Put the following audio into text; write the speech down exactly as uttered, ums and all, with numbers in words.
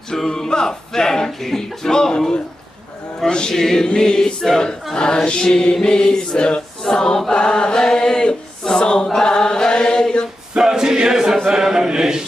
Two, Parfait. Jackie, two. Un chimiste, un chimiste, sans pareil, sans pareil. Thirty years at Firmenich.